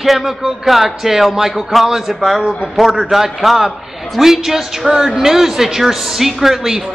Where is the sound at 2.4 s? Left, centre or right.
Right.